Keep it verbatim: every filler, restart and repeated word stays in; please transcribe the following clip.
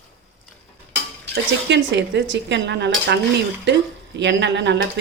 இப்போ சிக்கன் சேர்த்து சிக்கன்லாம் நல்லா தண்ணி விட்டு எண்ணெய்லாம் நல்லா.